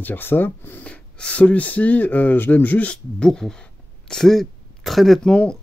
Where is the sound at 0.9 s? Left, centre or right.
Centre.